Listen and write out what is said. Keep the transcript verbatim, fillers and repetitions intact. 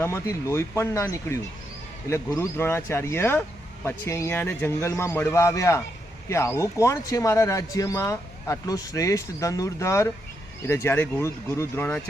મોઢામાંથી લોહી પણ ના નીકળ્યું. એટલે ગુરુ દ્રોણાચાર્ય પછી અહીંયા એને જંગલમાં મળવા આવ્યા કે આવો કોણ છે મારા રાજ્યમાં આટલો શ્રેષ્ઠ ધનુર્ધર? એટલે જ્યારે ગુરુ ગુરુ દ્રોણાચાર્ય.